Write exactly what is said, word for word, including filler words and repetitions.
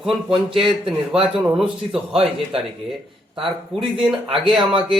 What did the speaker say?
যখন পঞ্চায়েত নির্বাচন অনুষ্ঠিত হয় যে তারিখে, তার কুড়ি দিন আগে আমাকে।